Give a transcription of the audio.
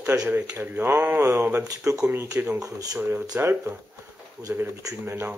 Avec Alluant, on va un petit peu communiquer donc sur les Hautes-Alpes. Vous avez l'habitude maintenant.